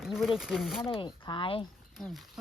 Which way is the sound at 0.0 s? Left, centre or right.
Centre.